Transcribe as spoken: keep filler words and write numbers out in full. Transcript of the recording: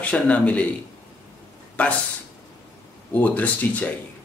न मिले, बस वो दृष्टि चाहिए।